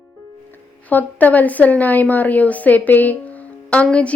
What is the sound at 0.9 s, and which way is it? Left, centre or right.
Speech, left.